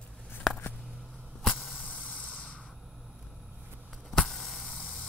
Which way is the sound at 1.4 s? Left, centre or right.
Centre.